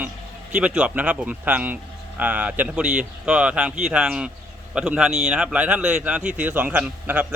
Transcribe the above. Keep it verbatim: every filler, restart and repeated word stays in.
พี่ประจวบนะครับ ผมทางอ่าจันทบุรีก็ทางพี่ทางปทุมธานีนะครับ หลายท่านเลยนะที่ถือสองคันนะครับ